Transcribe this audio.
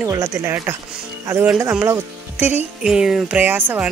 കൊള്ളത്തില്ല കേട്ടോ. അതുകൊണ്ട് നമ്മൾ ഒത്തിരി പ്രയാസമാണ്.